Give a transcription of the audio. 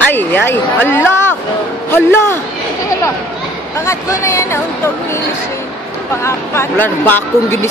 Ay, ay, hala! Hala! Pangatlo na yan, nauntog ni Michelle. Pang-apat. Wala, bakong gini.